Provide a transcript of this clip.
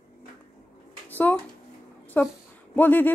सो सब बोल दीजिए।